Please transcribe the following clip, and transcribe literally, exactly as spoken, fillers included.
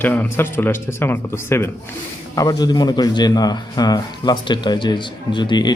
Answer চলে আসতেছে আমার কত? সেভেন। আবার যদি মনে করি যে না, লাস্টেরটায় যে যদি।